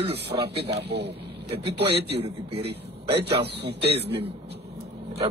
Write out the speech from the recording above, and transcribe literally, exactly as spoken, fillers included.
Le frapper d'abord. Et puis toi, il te récupéré. Bah, tu es en foutaise même.